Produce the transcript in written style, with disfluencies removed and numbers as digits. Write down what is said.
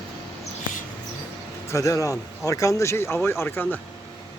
Kader anı. Arkanda şey, hava arkanda.